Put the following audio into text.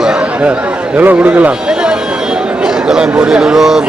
எவ்வளோ கொடுக்கலாம்? இதெல்லாம் இப்போ ஒரு 70 ரூபா.